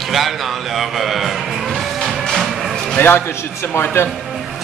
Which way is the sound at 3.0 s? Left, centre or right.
Left.